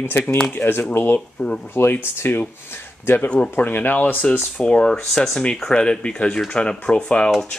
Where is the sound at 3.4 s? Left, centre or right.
Left.